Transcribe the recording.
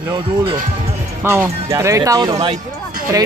Lo dudo. Vamos, Ya, entrevista a otro. Bye.